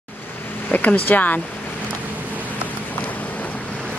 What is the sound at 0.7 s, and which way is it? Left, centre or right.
Speech, left.